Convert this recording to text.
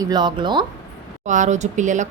ఈ వ్లాగ్లో. ఆ రోజు పిల్లల.